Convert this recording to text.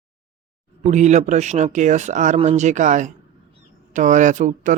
पुढील प्रश्न, KSR म्हणजे काय? तर याचं उत्तर.